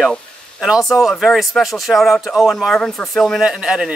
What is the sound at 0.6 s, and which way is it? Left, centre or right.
Speech, centre.